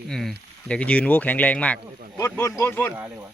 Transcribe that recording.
เดี๋ยวก็ยืนโว้แข็งแรงมาก บนบนบนบน